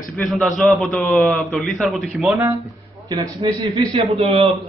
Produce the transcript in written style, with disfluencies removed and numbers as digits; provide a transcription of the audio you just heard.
Ξυπνήσουν τα ζώα από το λήθαργο του χειμώνα και να ξυπνήσει η φύση από το,